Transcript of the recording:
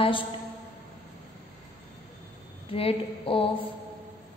Rate of.